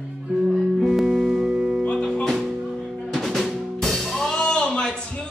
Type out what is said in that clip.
What the fuck? Oh, my two.